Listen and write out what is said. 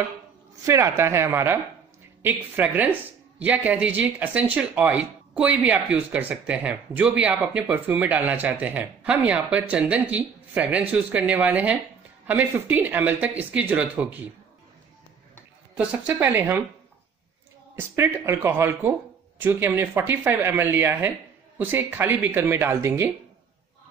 फिर आता है हमारा एक फ्रेग्रेंस या कह दीजिए एक एसेंशियल ऑयल, कोई भी आप यूज कर सकते हैं जो भी आप अपने परफ्यूम में डालना चाहते हैं। हम यहाँ पर चंदन की फ्रेग्रेंस यूज करने वाले हैं। हमें 15 ml तक इसकी जरूरत होगी। तो सबसे पहले हम स्पिरिट अल्कोहल को, जो कि हमने 45 ml लिया है, उसे एक खाली बीकर में डाल देंगे।